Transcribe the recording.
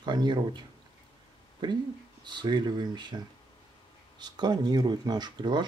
Сканировать. Прицеливаемся. Сканирует наше приложение.